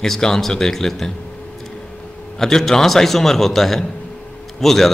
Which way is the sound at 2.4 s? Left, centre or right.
Centre.